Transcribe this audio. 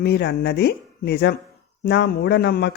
మీరన్నది నిజం. నా మూఢనమ్మకం.